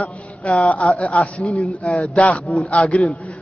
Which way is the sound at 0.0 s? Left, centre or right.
Left.